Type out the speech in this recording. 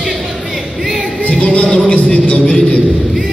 Секундант, руки с ринга уберите.